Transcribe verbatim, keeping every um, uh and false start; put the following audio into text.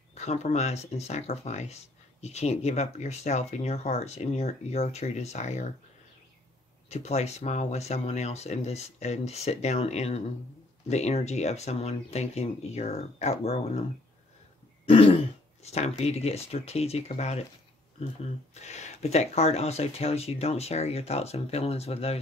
Compromise and sacrifice. You can't give up yourself and your hearts and your, your true desire to play small with someone else and just and sit down in the energy of someone thinking you're outgrowing them. It's time for you to get strategic about it. Mm-hmm. But that card also tells you don't share your thoughts and feelings with those.